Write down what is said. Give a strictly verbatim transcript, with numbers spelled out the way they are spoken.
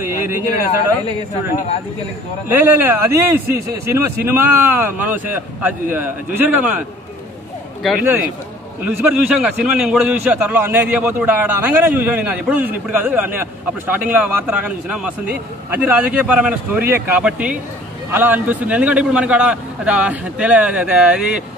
ఏ range లో చేస్తాడో చూడండి. లే లే, లే అది C- C- cinema cinema మనం స- అది చూశారు కదా మన ఏంటది? లూసిఫర్ చూసాం కదా సినిమా, నేను కూడా చూసా. త్వరలో అన్నయ్య తీయబోతుడు ఆడ అనగానే చూసాను నేను. ఎప్పుడు చూసిన, ఇప్పుడు కాదు, అన్నయ్య అప్పుడు స్టార్టింగ్ లో వార్త రాగానే చూసినా మస్తుంది. అది రాజకీయపరమైన స్టోరీయే కాబట్టి అలా అనిపిస్తుంది. ఎందుకంటే ఇప్పుడు మనకి ఆడ తెల అది.